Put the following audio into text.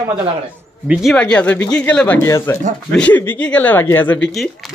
বিকি বাকি আছে, বিকি কেলে বাকি আছে? বিকি কেলে বাকি আছে, বিকি?